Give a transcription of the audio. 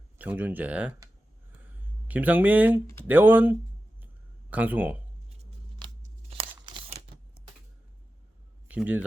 정준재, 김상민, 네온, 강승호, 김진성.